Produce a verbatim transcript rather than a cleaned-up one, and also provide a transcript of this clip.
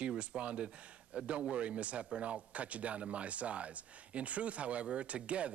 She responded, "Don't worry, Miss Hepburn, I'll cut you down to my size." In truth, however, together,